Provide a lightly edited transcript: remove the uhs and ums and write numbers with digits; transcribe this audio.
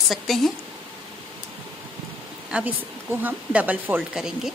सकते हैं। अब इसको हम डबल फोल्ड करेंगे।